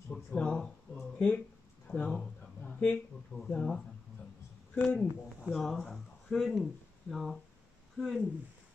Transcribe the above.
เนาะพลิกเนาะพลิกเนาะ ขึ้นเนาะขึ้นเนาะ ขึ้น